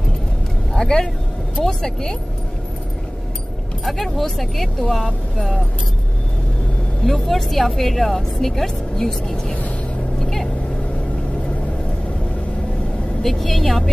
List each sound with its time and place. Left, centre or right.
0.7 s a woman's voice: centre
3.8 s a woman's voice: centre
7.1 s a woman's voice: centre
10.1 s vehicle: centre
13.2 s speech: centre